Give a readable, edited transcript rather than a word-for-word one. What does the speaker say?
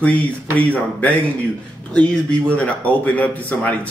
Please, please, I'm begging you. Please be willing to open up to somebody.